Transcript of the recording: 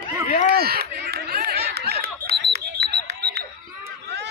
Yes.